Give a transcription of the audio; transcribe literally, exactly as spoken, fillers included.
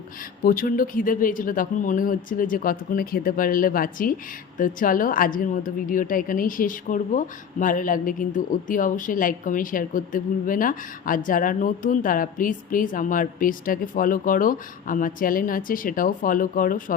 প্রচণ্ড খিদে পেয়েছিলো, তখন মনে হচ্ছিলো যে কতক্ষণে খেতে পারলে বাঁচি। তো চলো আজকের মতো ভিডিওটা এখানেই শেষ করব। ভালো লাগলে কিন্তু অতি অবশ্যই like, comment, share করতে ভুলবে না। আর যারা নতুন তারা প্লিজ প্লিজ আমার পেজটাকে ফলো করো, আমার চ্যানেল আছে সেটাও ফলো করো। সব।